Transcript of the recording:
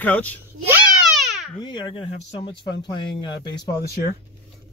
Coach. Yeah! We are going to have so much fun playing baseball this year.